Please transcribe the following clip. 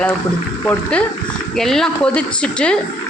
அளவு போட்டு எல்லாம் கொதிச்சுட்டு.